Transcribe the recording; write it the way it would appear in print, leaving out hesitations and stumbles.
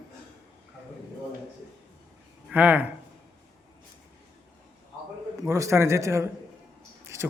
হ্যাঁ, গোরস্থানে যেতে হবে কিছু।